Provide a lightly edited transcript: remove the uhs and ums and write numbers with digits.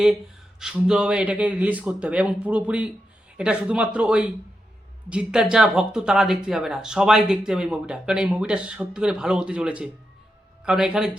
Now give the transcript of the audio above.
সুন্দরভাবে এটাকে রিলিজ করতে হবে এবং পুরোপুরি এটা শুধুমাত্র ওই জিৎদার যারা ভক্ত তারা দেখতে যাবে না, সবাই দেখতে যাবে এই মুভিটা। কারণ এই মুভিটা সত্যি করে ভালো হতে চলেছে। কারণ এখানে।